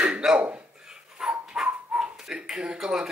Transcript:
Nou, ik kan er